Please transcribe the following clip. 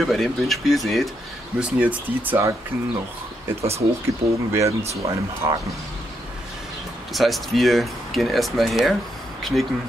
Bei dem Windspiel seht, müssen jetzt die Zacken noch etwas hochgebogen werden zu einem Haken. Das heißt, wir gehen erstmal her, knicken.